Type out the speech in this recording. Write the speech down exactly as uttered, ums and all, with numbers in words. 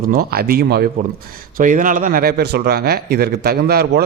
பொருந்தும், அதிகமாகவே பொருந்தும். ஸோ இதனால தான் நிறைய பேர் சொல்கிறாங்க, இதற்கு தகுந்தாற் போல்.